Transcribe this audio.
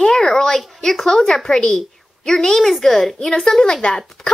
Hair, or like, your clothes are pretty, your name is good, you know, something like that.